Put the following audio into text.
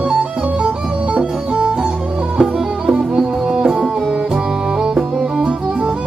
(no speech)